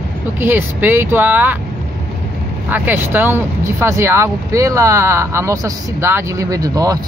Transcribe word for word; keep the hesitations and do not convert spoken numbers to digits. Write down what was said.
No que respeito a, a questão de fazer algo pela a nossa cidade, Limoeiro do Norte.